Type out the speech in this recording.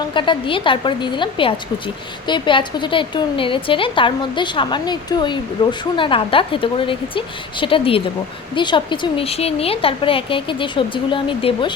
লঙ্কাটা দিয়ে তারপরে দিয়ে দিলাম পেঁয়াজ কুচি। তো এই পেঁয়াজ কুচিটা একটু নেড়ে চেড়ে তার মধ্যে সামান্য একটু ওই রসুন আর আদা থেতো করে রেখেছি সেটা দিয়ে দেবো। দিয়ে সব কিছু মিশিয়ে নিয়ে তারপরে একে একে যে সবজিগুলো আমি দেবো।